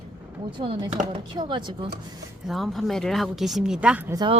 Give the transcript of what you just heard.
5,000원에 저거를 키워가지고 그래서 판매를 하고 계십니다. 그래서.